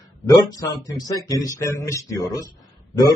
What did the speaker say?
4 santimse genişlenmiş diyoruz. 4.